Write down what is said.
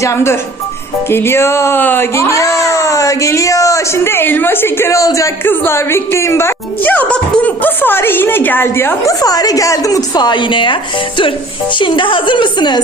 Dur. Geliyor, geliyor, geliyor. Şimdi elma şekeri olacak kızlar. Bekleyin bak. Ya bak bu fare yine geldi ya. Bu fare geldi mutfağa yine ya. Dur. Şimdi hazır mısınız?